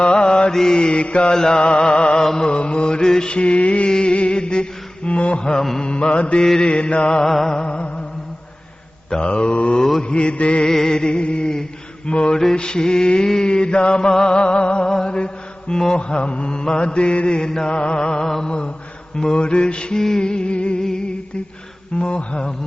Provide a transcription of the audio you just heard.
তারি কালাম মুর্শিদ মুহাম্মাদের নাম, তাওহীদেরি মুর্শিদ আমার মুহাম্মাদের নাম, মুর্শিদ মুহাম্মদ।